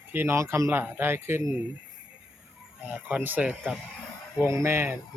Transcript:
ที่น้องคำหล่าได้ขึ้น คอนเสิร์ตกับ วงแม่